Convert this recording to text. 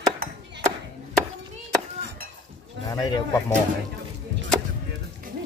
Ra đây đều quặp mỏ này.